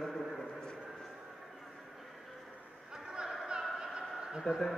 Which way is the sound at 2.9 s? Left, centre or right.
Right.